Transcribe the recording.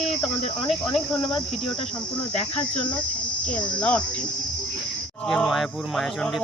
তোমাদের অনেক অনেক ধন্যবাদ ভিডিওটা সম্পূর্ণ দেখার জন্য। Thank you lot. আজকে মায়াপুর মায়াচণ্ডী।